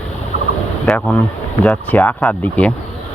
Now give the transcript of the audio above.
এখন যাচ্ছি আখড়ার দিকে।